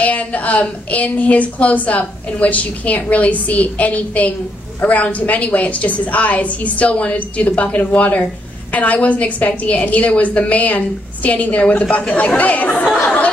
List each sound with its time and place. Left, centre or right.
0.0 s a woman's voice: left